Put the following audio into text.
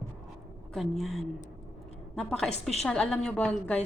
Ganyan. Napaka-special. Alam nyo ba guys,